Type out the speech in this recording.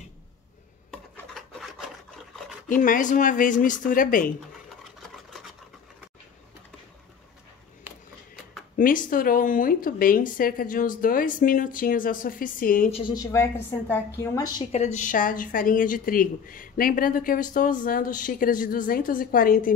E mais uma vez mistura bem. Misturou muito bem, cerca de uns 2 minutinhos é o suficiente. A gente vai acrescentar aqui uma xícara de chá de farinha de trigo. Lembrando que eu estou usando xícaras de 240